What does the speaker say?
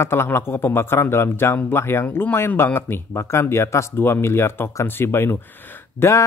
Telah melakukan pembakaran dalam jumlah yang lumayan banget nih, bahkan di atas 2 miliar token Shiba Inu. Dan